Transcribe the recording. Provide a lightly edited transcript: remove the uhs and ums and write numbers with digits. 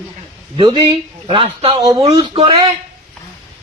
যদি রাস্তা অবরোধ করে।